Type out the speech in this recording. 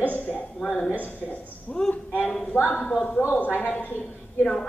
Misfit, one of the Misfits, and loved both roles. I had to keep, you know,